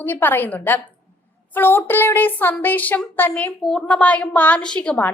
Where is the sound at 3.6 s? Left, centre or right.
Centre.